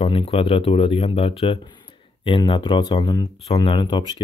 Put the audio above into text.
Sonning kvadrati bo'ladigan barcha n natural sonlarni topishga.